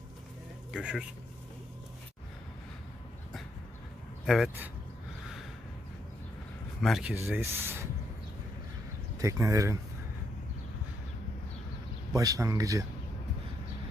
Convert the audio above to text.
Görüşürüz. Evet. Merkezdeyiz. Teknelerin başlangıcı.